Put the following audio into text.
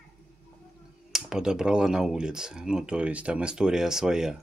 Подобрала на улице. Ну, то есть там история своя.